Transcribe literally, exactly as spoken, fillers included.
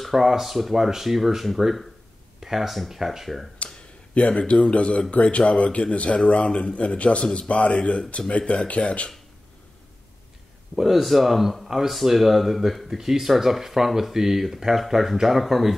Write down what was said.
Cross with wide receivers and great pass and catch here. Yeah, McDoom does a great job of getting his head around and, and adjusting his body to, to make that catch. What is, um, obviously the, the, the key starts up front with the, with the pass protection. John O'Corn, we